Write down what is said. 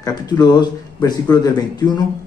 Capítulo 2, versículos del 21